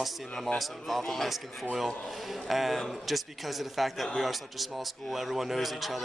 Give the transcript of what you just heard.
Team, I'm also involved with Maskin Foil, and just because of the fact that we are such a small school, everyone knows each other.